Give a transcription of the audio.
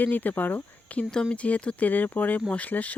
নিতে পারো, কিন্তু আমি যেহেতু তেলের পরে মশলার।